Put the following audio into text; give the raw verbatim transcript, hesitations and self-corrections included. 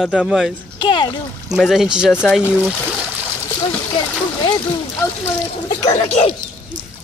Nada mais. Quero. Mas a gente já saiu. Eu quero com medo. A última vez que eu quero aqui.